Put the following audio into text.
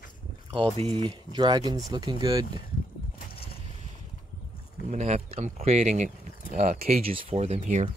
All the dragons looking good. I'm creating cages for them here.